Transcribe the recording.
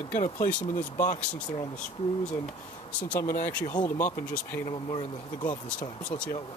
I'm going to place them in this box since they're on the sprues, and since I'm going to actually hold them up and just paint them, I'm wearing the glove this time. So let's see how it works.